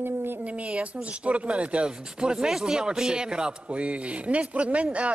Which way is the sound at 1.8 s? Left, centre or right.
Centre.